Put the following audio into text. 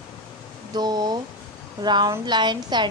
दो round line.